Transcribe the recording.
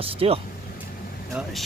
Still.